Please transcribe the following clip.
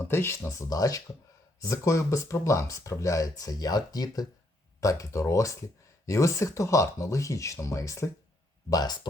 Математична задачка, з якою без проблем справляються як діти, так і дорослі, і усі, хто гарно логічно мислить, без